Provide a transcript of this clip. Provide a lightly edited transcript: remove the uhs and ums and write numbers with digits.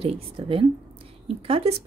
3, tá vendo? Em cada